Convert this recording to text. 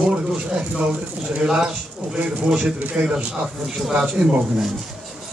Door zijn echtgenote, onze helaas overleden voorzitter in 2008, heb ik zijn plaats in mogen nemen.